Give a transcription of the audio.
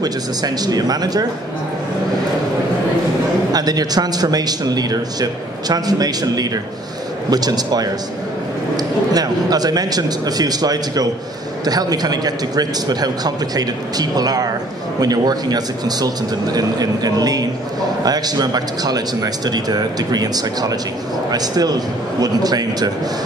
Which is essentially a manager, and then your transformational leader, which inspires. Now, as I mentioned a few slides ago, to help me kind of get to grips with how complicated people are when you're working as a consultant in Lean, I actually went back to college and I studied a degree in psychology. I still wouldn't claim to